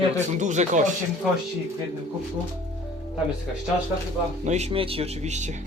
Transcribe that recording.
To są duże kości. 8 kości w jednym kubku. Tam jest jakaś czaszka chyba. No i śmieci oczywiście.